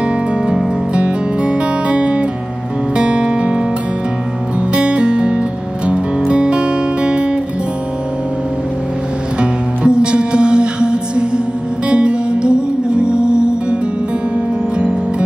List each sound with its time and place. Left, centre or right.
0.9 s music: right
3.0 s guitar: right
4.7 s music: right
9.4 s music: right
14.8 s music: right